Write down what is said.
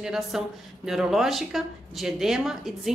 Degeneração neurológica, de edema e desenvolvimento.